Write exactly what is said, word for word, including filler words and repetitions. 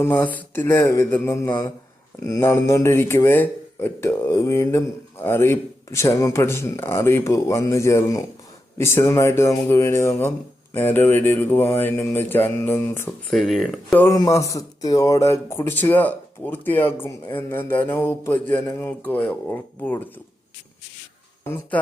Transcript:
മാസത്തിലെ വിതരണം നടന്നുകൊണ്ടിരിക്കവേ ഒറ്റ വീണ്ടും അറിയിപ്പ്, ക്ഷേമ പെൻഷൻ അറിയിപ്പ് വന്നു ചേർന്നു. വിശദമായിട്ട് നമുക്ക് വീഡിയോ നോക്കാം. നേരെ വീഡിയോയിലേക്ക് പോകാൻ മുമ്പ് ചാനലൊന്ന് സബ്സ്ക്രൈബ് ചെയ്യണം. ഒക്ടോബർ മാസത്തോടെ കുടിശ്ശിക പൂർത്തിയാക്കും എന്ന് ധനവകുപ്പ് ജനങ്ങൾക്ക് ഉറപ്പ് കൊടുത്തു. സംസ്ഥാന.